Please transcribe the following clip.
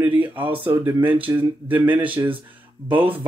Also diminishes both.